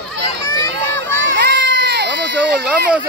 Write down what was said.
Vamos, Saúl, vamos.